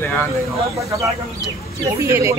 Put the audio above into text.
ये।